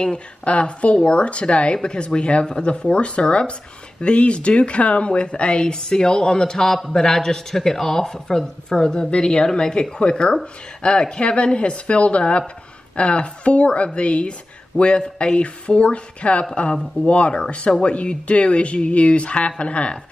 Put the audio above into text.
Four today because we have the four syrups. These do come with a seal on the top, but I just took it off for the video to make it quicker. Kevin has filled up four of these with a fourth cup of water. So what you do is you use half and half.